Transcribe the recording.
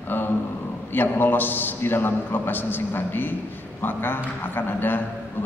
yang lolos di dalam clove licensing tadi, maka akan ada.